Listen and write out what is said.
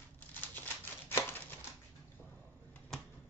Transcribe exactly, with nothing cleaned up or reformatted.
It's my property.